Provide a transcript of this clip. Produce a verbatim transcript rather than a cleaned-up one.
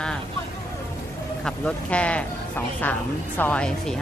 าก ขับรถแค่สองสามซอยสี่